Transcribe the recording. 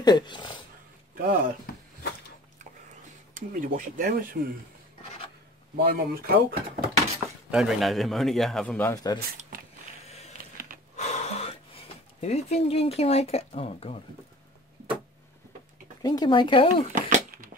God. I need to wash it down with some my mum's Coke. Don't drink that, moan it, yeah, have them that instead. Who's been drinking my Coke? Oh, God. Drinking my Coke.